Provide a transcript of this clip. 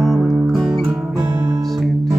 Comical moments seem to.